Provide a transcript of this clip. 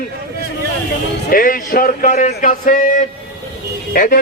এই সরকারের কাছে এদের।